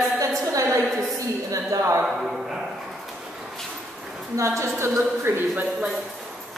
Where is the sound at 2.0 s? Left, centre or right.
Centre.